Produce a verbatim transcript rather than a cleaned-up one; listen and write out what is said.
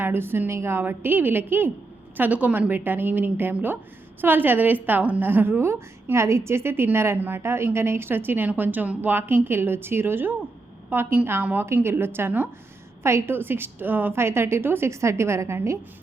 నడుస్తున్నాయి కాబట్టి వీళ్ళకి చదువుకోమని పెట్టాను ఈవినింగ్ టైంలో. సో వాళ్ళు చదివేస్తూ ఉన్నారు. ఇంకా అది ఇచ్చేస్తే తిన్నారనమాట. ఇంకా నెక్స్ట్ వచ్చి నేను కొంచెం వాకింగ్కి వెళ్ళొచ్చి, ఈరోజు వాకింగ్ వాకింగ్కి వెళ్ళొచ్చాను five to six five thirty to six thirty వరకు అండి.